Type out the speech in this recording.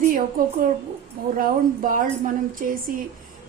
ఇది ఒక్కొక్క round ball మనం చేసి.